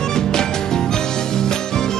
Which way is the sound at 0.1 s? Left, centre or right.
Centre.